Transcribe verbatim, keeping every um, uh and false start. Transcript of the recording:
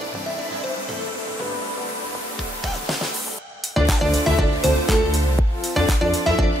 (no speech)